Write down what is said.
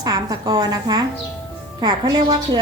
สามตะกอนะคะ ค่ะเขาเรียกว่าเครือ